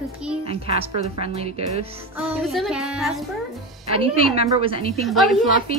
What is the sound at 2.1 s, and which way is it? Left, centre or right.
A child's voice, centre.